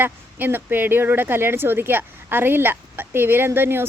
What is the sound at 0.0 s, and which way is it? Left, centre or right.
Speech, right.